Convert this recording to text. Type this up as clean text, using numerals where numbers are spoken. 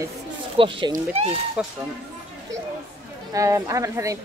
Squashing with his croissants. I haven't had any.